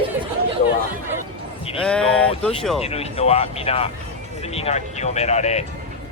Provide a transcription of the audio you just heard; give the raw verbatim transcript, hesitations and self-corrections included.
キリストを信じる人は皆罪が清められ。